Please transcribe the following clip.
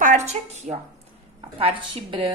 Parte aqui, ó. A parte branca.